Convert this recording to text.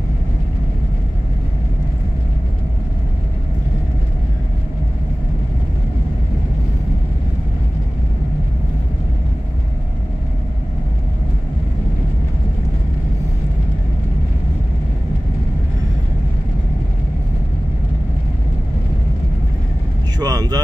Şu anda